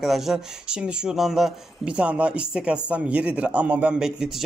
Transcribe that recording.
Arkadaşlar. Şimdi şuradan da bir tane daha istek atsam yeridir ama ben bekleteceğim.